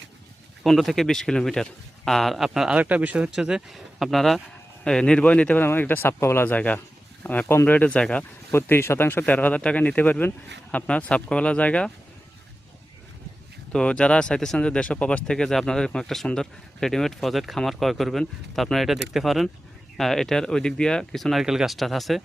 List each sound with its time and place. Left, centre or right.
0.6 s speech: centre
2.7 s speech: right
3.3 s speech: centre
4.8 s speech: centre
5.6 s speech: left
7.9 s speech: centre
8.5 s speech: left
9.2 s speech: left
13.7 s speech: centre
21.4 s speech: centre